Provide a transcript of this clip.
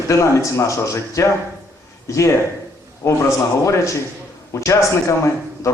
В динаміці нашого життя є, образно говорячи, учасниками.